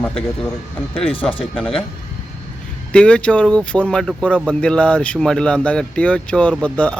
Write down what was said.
ತೆಗೆದುಕೊಂಡ್ರು ಅಂತೇಳಿ ವಿಶ್ವಾಸ ಐತೆ ನನಗೆ. TH ಅವ್ರಿಗೂ ಫೋನ್ ಮಾಡಿದ್ರು ಕೂಡ ಬಂದಿಲ್ಲ, ರಿಸೀವ್ ಮಾಡಿಲ್ಲ ಅಂದಾಗ TH ಅವ್ರ ಬದ್ದ.